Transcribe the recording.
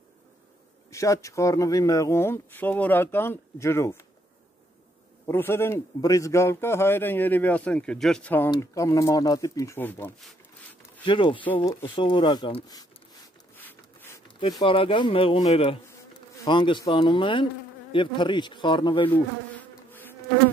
Շատ չխառնվի մեղուն, սովորական ջրով։ Ռուսերեն բրիզգալկա, հայերեն երևի ասենք ջրցան կամ նմանատիպ ինչ-որ բան։ Ջրով, սովորական։ Այդ պարագայում մեղուները հանգստանում են եւ թռիչք խառնվելու։